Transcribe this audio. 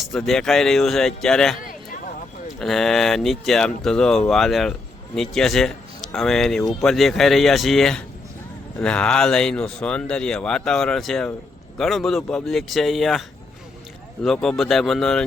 મસ્ત દેખાઈ રહ્યું છે અત્યારે. અને નીચે આમ તો જો વાદળ નીચે છે, અમે એની ઉપર દેખાઈ રહ્યા છીએ. અને હાલ અહીંનું સૌંદર્ય વાતાવરણ છે, ઘણું બધું પબ્લિક છે અહીંયા, લોકો બધા મનોરંજન.